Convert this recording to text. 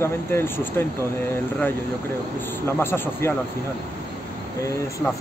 El sustento del Rayo, yo creo, es la masa social al final. Es la